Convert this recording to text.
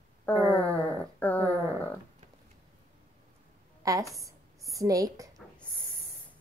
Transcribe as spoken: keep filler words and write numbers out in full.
R, R. S, snake, S.